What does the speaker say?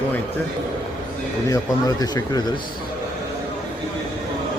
Gitti. Bunu yapanlara teşekkür ederiz.